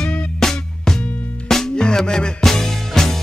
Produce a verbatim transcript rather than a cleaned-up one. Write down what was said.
Yeah, baby.